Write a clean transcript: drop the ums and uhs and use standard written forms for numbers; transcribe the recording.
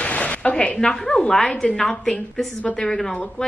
Okay, not gonna lie, did not think this is what they were gonna look like.